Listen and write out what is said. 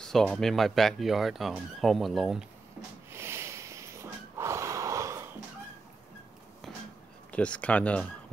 So I'm in my backyard, home alone. Just kind of